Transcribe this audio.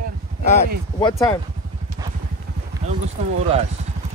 At what time? Anong gusto mo oras?